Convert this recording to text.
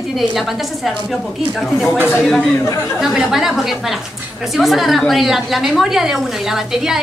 Tiene, la pantalla se la rompió un poquito. Este te puede salir más. No, pero pará, porque pará. Pero si vos agarrás la memoria de uno y la batería.